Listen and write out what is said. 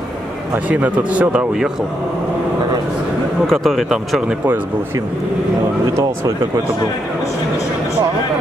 А фин этот все, да, уехал. Ну, который там черный пояс был, фин. Ритуал свой какой-то был.